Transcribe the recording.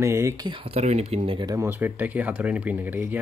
ඒකේ හතරවෙනි පින් එකට, MOSFET එකේ හතරවෙනි පින් එකට. ඒ කියන්නේ.